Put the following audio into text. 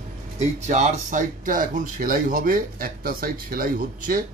এই চার সাইডটা এখন সেলাই হবে, একটা সাইড সেলাই হচ্ছে।